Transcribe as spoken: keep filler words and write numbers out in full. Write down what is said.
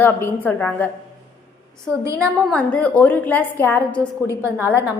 அப்படின்னு சொல்கிறாங்க. ஸோ தினமும் வந்து ஒரு class carrot juice குடிப்பதனால நம்ம.